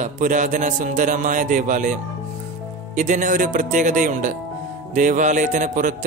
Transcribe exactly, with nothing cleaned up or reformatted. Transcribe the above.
പുരാതന സുന്ദരമായ ദേവാലയം. ഇതിന് ഒരു പ്രത്യേകതയുണ്ട്. ദേവാലയത്തിന് പുറത്ത്.